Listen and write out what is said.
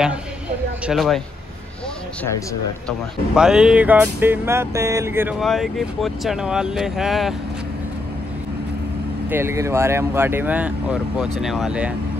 चलो भाई साइड से बैठता हूँ मैं। भाई गाड़ी में तेल गिरवाएगी, पहुंचने वाले हैं। तेल गिरवा रहे हैं हम गाड़ी में और पहुंचने वाले हैं।